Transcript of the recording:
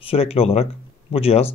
Sürekli olarak bu cihaz.